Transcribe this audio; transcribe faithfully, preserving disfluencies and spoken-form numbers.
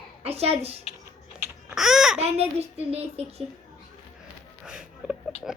Aşağı düş. Ben de düştüm neyse ki.